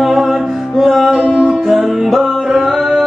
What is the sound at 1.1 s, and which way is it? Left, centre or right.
Music, right.